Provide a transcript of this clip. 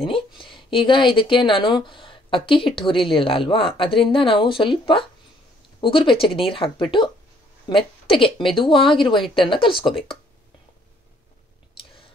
ಈಗ ಇದಕ್ಕೆ ನಾನು ಅಕ್ಕಿ ಹಿಟ್ಟು ಹುರಿಲಿಲ್ಲ ಅಲ್ವಾ, ಅದರಿಂದ ನಾವು ಸ್ವಲ್ಪ ಉಗುರು ಬೆಚ್ಚಗೆ ನೀರು ಹಾಕಿಬಿಟ್ಟು ಮೆತ್ತಗೆ ಮೆದುವಾಗಿರುವ ಹಿಟ್ಟನ್ನು ಕಲಿಸ್ಕೋಬೇಕು.